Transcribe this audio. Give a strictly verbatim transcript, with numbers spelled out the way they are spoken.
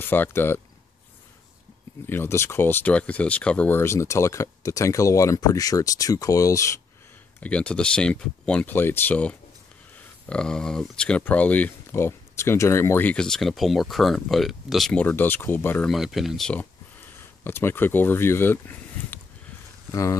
Fact that, you know, this coil's directly to this cover, whereas in the tele the ten kilowatt, I'm pretty sure it's two coils, again, to the same one plate. So uh, it's gonna probably, well, it's gonna generate more heat 'cause it's gonna pull more current, but this motor does cool better in my opinion. So that's my quick overview of it. Uh,